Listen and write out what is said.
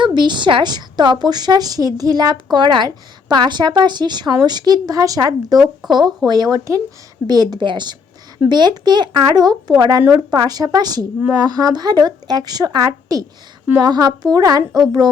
বিশ্বাস তপস্যার সিদ্ধি লাভ করার পাশাপাশি সংস্কৃত ভাষার দক্ষ হয়ে ওঠেন বেদব্যাস। বেদকে আরও পড়ানোর পাশাপাশি মহাভারত, 108টি মহাপুরাণ ও।